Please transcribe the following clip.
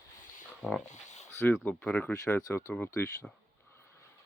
Світло переключається автоматично.